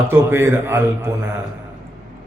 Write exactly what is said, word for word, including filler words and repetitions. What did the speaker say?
আতপের আলপনা।